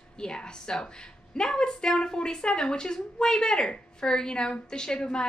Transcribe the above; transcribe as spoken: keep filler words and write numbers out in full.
Yeah, so now it's down to forty-seven, which is way better for, you know, the shape of my